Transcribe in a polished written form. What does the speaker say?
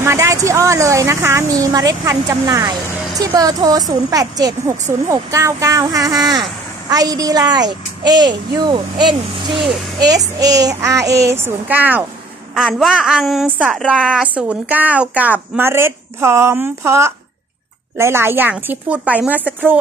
มาได้ที่อ้อเลยนะคะมีเมล็ดพันธุ์จำหน่ายที่เบอร์โทร 0876069955 ID Line AUNGSARA 09 อ่านว่าอังสรา09กับเมล็ดพร้อมเพาะ หลายๆอย่างที่พูดไปเมื่อสักครู่